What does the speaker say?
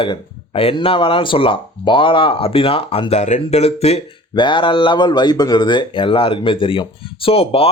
என்ன வேணாலும் சொல்லலாம், பாலா அப்படின்னா அந்த ரெண்டு எழுத்து வேற லெவல் வைப்புங்கிறது எல்லாருக்குமே தெரியும். ஸோ.